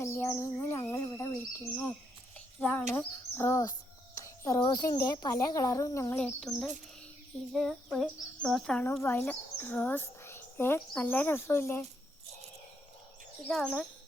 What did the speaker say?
കല്യാണി എന്ന് ഞങ്ങളിവിടെ വിളിക്കുന്നു. ഇതാണ് റോസ്. റോസിന്റെ പല കളറും ഞങ്ങൾ എടുത്തിട്ടുണ്ട്. ഇത് ഒരു റോസാണ്, വയലറ്റ് റോസ്. ഇത് നല്ല രസമില്ലേ? ഇതാണ്.